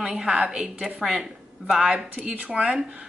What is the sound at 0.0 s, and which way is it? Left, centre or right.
Speech, centre.